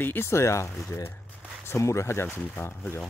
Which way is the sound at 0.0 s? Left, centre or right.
Left.